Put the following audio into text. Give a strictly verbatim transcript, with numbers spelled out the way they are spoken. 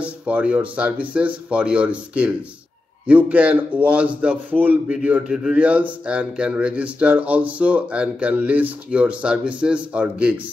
For your services, for your skills. You can watch the full video tutorials and can register also and can list your services or gigs.